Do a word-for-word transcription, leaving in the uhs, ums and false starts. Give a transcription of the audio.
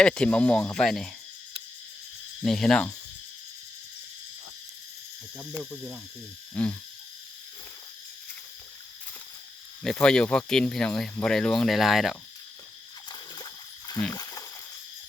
ไปถิ่มมะม่วงเข้าไปนี่ นี่พี่น้อง จำเด้อกูจะล้างคืน อืม ได้พออยู่พอกินพี่น้องเอ้ยบ่ได้ลวงได้ลายดอก อืม